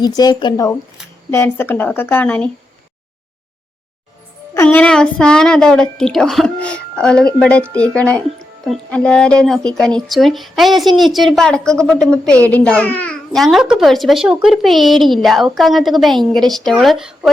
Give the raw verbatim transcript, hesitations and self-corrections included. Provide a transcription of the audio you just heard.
J ഒക്കെ ഉണ്ടാവും, dance ഒക്കെ ഉണ്ടാവും, ഒക്കെ കാണാൻ. അങ്ങനെ അവസാനം അതവിടെ എത്തിട്ടോ. ഓള് ഇവിടെ എത്തിക്കണേ. അപ്പം എല്ലാവരെയും നോക്കിക്കാൻ നിച്ചു. അതിന് ശേഷം നിച്ചുവിന് പടക്കമൊക്കെ പൊട്ടുമ്പോൾ പേടിണ്ടാവും. ഞങ്ങളൊക്കെ പേടിച്ചു, പക്ഷെ ഓക്കൊരു പേടിയില്ല. ഓക്ക് അങ്ങനത്തെ ഭയങ്കര ഇഷ്ടം. ഓള്.